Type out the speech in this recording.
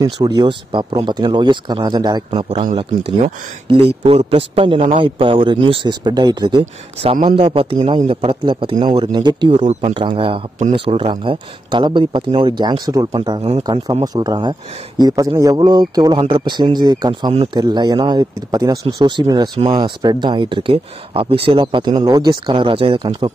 Studios அப்புறம் பார்த்தீங்கன்னா Lokesh Kanagarajan direct பண்ண போகிறாங்க எல்லாருக்குமே தெரியும். இல்லை இப்போ ஒரு ப்ளஸ் பாயிண்ட் என்னன்னா, இப்போ ஒரு நியூஸ் ஸ்ப்ரெட் ஆகிட்டு இருக்கு. சமந்தா பார்த்தீங்கன்னா இந்த படத்தில் பார்த்தீங்கன்னா ஒரு நெகட்டிவ் ரோல் பண்ணுறாங்க அப்படின்னு சொல்கிறாங்க. தளபதி பார்த்தீங்கன்னா ஒரு கேங்ஸ்டர் ரோல் பண்ணுறாங்கன்னு கன்ஃபார்மாக சொல்கிறாங்க. இது பார்த்தீங்கன்னா எவ்வளோக்கு எவ்வளோ 100% கன்ஃபார்ம்னு தெரியல. ஏன்னா இது பார்த்தீங்கன்னா சும்மா சோசியல் மீடியா சும்மா ஸ்ப்ரெட் தான் ஆகிட்டு இருக்கு. அஃபிஷியலாக பார்த்தீங்கன்னா லோகேஷ் கனகராஜா இதை கன்ஃபார்ம்.